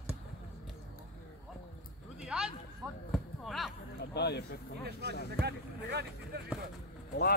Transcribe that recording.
A da je Petković. Zagradi se, drži.